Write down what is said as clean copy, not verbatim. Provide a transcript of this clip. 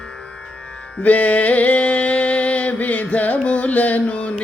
వే విధములను.